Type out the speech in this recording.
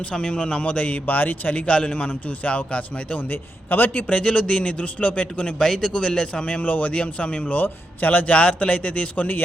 సమయంలో నమోదయ్యి భారీ చలిగాలుని మనం చూసే అవకాశం అయితే ఉంది. కాబట్టి ప్రజలు దీన్ని దృష్టిలో పెట్టుకుని బయటకు వెళ్ళే సమయంలో ఉదయం సమయంలో చాలా జాగ్రత్తలు అయితే తీసుకోండి.